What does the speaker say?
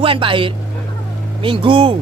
Pak Hir. Minggu.